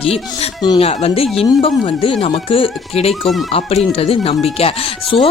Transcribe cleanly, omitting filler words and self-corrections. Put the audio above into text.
வந்து இன்பம் வந்து நமக்கு கிடைக்கும் அப்படின்றது நம்பிக்கை.